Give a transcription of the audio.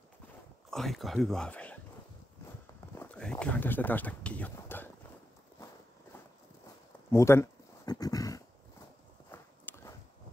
Aika hyvä vielä. Eiköhän tästä kiiottaa. Muuten.